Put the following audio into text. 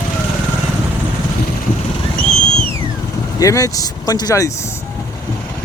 MH 45.